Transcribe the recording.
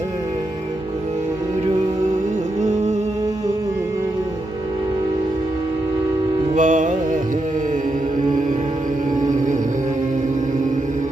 Waheguru.